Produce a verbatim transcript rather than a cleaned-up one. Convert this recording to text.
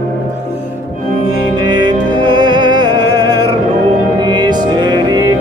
In aeternum misericordia.